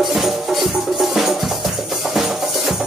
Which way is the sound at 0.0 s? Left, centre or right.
Centre.